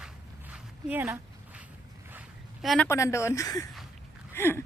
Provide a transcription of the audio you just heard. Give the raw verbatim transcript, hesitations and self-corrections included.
Yan ah. Yung anak ko nandoon.